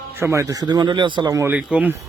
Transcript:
সম্মানিত সুধীমণ্ডলী, আসসালামু আলাইকুম।